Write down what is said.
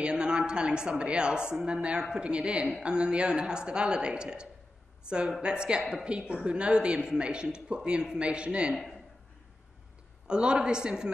And then I'm telling somebody else, and then they're putting it in, and then the owner has to validate it. So let's get the people who know the information to put the information in. A lot of this information